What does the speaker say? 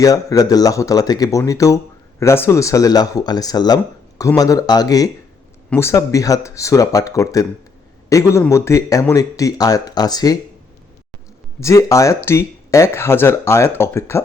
রাদিয়াল্লাহু তাআলা থেকে বর্ণিত, রাসূল সাল্লাল্লাহু আলাইহি সাল্লাম ঘুমানোর আগে মুসাব্বিহাত সূরা পাঠ করতেন। এগুলোর মধ্যে এমন একটি আয়াত আছে যে আয়াতটি 1000 আয়াত অপেক্ষা